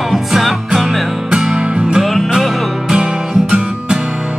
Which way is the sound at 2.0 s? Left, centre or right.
Centre.